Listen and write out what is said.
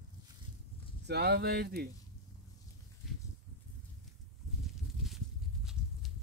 جواب وئردی.